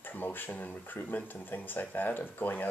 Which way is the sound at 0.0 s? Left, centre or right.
Left.